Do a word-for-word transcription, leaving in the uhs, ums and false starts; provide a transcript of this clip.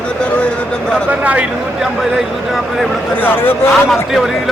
ഇവിടെ തന്നെ ഇരുന്നൂറ്റി അമ്പത്, ഇരുന്നൂറ്റി നാൽപ്പത് ഇവിടെ തന്നെ. ആ മത്തി ഒരു കിലോ.